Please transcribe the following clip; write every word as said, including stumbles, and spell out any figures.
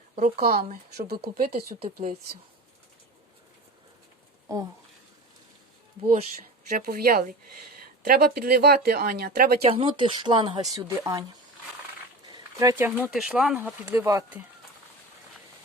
Роками, щоб купити цю теплицю. О, Боже, вже пов'яли. Треба підливати, Аня. Треба тягнути шланга сюди, Аня. Треба тягнути шланга, підливати.